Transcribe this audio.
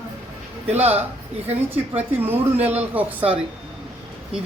ఇలా ఇక నుంచి ప్రతి 3 నెలలకు ఒకసారి.